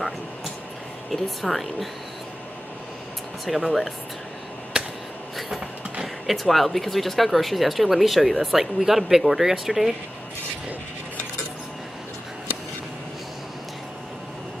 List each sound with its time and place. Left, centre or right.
1.1 s speech: centre
3.4 s speech: centre
4.7 s a sound: right
6.2 s speech: centre